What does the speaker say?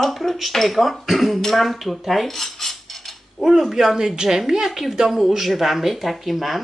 Oprócz tego mam tutaj ulubiony dżem, jaki w domu używamy, taki mam.